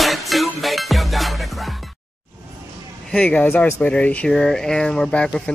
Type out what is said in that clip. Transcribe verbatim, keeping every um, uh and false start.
To make your daughter cry. Hey guys, R S Blader eight here, and we're back with